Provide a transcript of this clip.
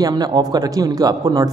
हमने ऑफ कर रखी है उनको आपको।